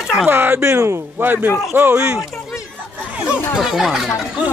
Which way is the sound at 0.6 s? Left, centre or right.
Right.